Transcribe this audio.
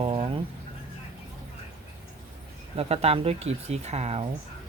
แล้วก็ตามด้วยกลีบสีขาว